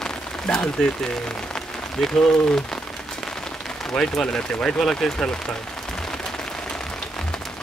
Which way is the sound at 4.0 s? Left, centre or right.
Centre.